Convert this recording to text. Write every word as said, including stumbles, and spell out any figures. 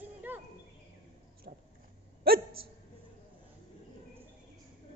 Start.